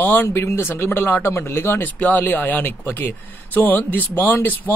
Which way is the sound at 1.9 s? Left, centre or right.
Left.